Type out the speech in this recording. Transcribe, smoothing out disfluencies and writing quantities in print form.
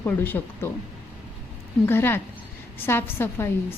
पडू शकतो. घरात साफसफाई.